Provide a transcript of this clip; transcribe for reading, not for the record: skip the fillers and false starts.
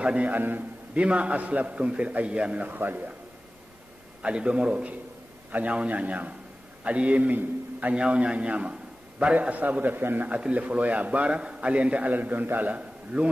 Hani'an bima aslaftum fil ayyamil khaliya. Ali domoroo ke a ɲaa wo ɲaa ɲaama. Ali ye miŋ a ɲaa wo ɲaa ɲaama. Bari a saabuta feŋ na, atelu le foloo ye a baara, ali ye nte Ala le donta a la luŋ.